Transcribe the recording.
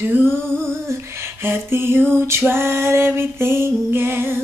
Do after you tried everything else.